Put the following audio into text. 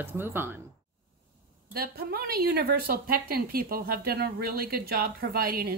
Let's move on. The Pomona Universal Pectin people have done a really good job providing